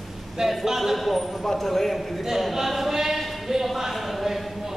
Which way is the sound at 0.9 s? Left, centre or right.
Centre.